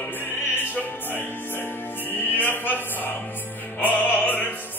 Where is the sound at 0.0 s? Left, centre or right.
Left.